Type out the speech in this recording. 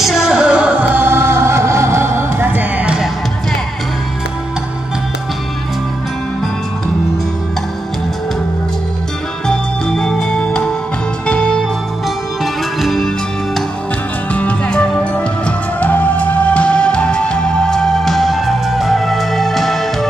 多謝。多謝。